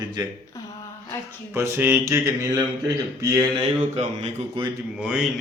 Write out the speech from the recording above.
જાય. હા, આખી. પછી કે નીલમ કે પીએન આવ્યો કે મેં કોઈ દી મોઈ.